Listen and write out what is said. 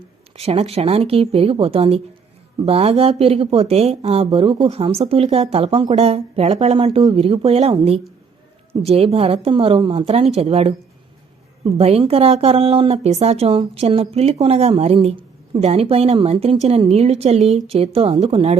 క్షణక్షణానికి పెరిగిపోతోంది. బాగా పెరిగిపోతే ఆ బరువుకు హంసతూలిక తలపం కూడా పెళపెళమంటూ విరిగిపోయేలా ఉంది. జయభారత్ మరో మంత్రాన్ని చదివాడు. భయంకరాకారంలో ఉన్న పిశాచం చిన్న పిల్లి కూనగా మారింది. దానిపైన మంత్రించిన నీళ్లు చల్లి చేత్తో అందుకున్నాడు.